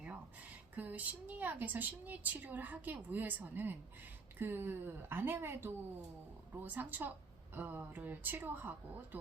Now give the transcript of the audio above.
그 심리학에서 심리치료를 하기 위해서는 그 아내외도로 상처를 치료하고 또